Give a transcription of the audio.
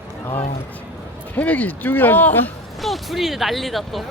아, 태백이 이쪽이라니까. 또 둘이 난리다 또.